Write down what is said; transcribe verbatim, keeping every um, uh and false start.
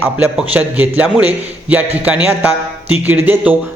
आपल्या पक्षात घेतल्यामुळे या ठिकाणी आता तिकीट देतो.